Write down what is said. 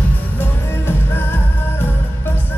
Alone in the crowd on a bus.